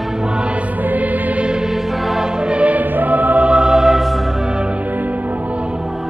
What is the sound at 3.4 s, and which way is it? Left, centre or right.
Music, right.